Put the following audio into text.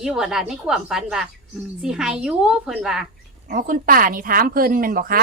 อยู่บ่ล่ะในความฝันว่าสิให้อยู่เพิ่นว่า อ๋อคุณป้านี่ถามเพิ่นแม่นบ่คะ